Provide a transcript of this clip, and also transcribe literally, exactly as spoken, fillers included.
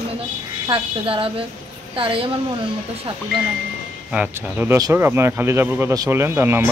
থাকতে দাঁড়াবে, তারাই আমার মনের মতো সাথী বানাবে। আচ্ছা, তো দর্শক আপনারা খাদিজাপুর কথা শুনলেন, তার নাম্বার।